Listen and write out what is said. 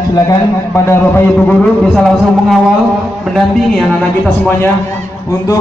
Silakan pada Bapak Ibu guru bisa langsung mengawal, mendampingi anak-anak kita semuanya untuk.